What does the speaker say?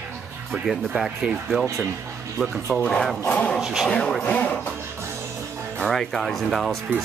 We're getting the Batcave built and looking forward to having footage to share with you. All right, guys and dolls, peace.